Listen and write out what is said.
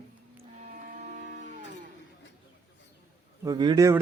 അപ്പോൾ വീഡിയോ ഇവിടെ.